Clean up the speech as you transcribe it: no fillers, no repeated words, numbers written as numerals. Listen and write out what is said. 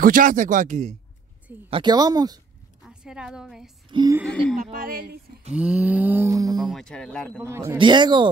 ¿Escuchaste, Cuaqui? Sí. ¿A qué vamos? A hacer adobes. Donde el papá de él dice. Nos vamos a echar el arte nosotros. Diego.